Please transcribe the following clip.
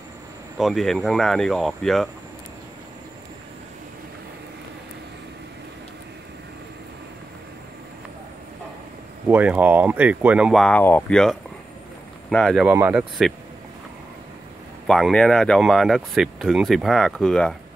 ต้นที่เห็นข้างหน้านี่ก็ออกเยอะ กล้วยหอมกล้วยน้ำว้าออกเยอะ น่าจะประมาณสัก10ฝั่งเนี้ยน่าจะประมาณสัก10 ถึง 15 เครือ